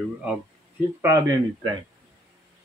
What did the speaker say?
Of just about anything.